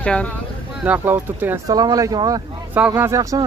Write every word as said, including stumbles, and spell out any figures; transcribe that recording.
Ekan narxlar o'tib turibdi. Assalomu alaykum og'a. Sog'lig'ingiz yaxshimi?